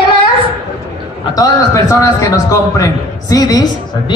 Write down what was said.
A todas las personas que nos compren CDs,